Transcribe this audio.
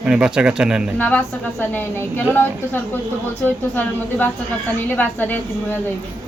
মানে বাচ্চা কাচ্চা নেন নাই? না, বাচ্চা কাচ্চা নেয় নাই। কেননা অত্যাচার করতে বলছে, অত্যাচারের মধ্যে বাচ্চা কাচ্চা নিলে বাচ্চারা এতিম হয়ে যাইবে।